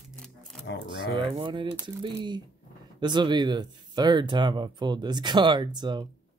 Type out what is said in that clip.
All right. So I wanted it to be. This will be the third time I've pulled this card, so.